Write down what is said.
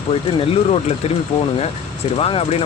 போயிட்டு நெல்லூர் ரோட்டில் திரும்பி போகணுங்க. சரி வாங்க அப்படியே.